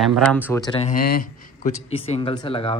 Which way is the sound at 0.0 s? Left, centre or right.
Centre.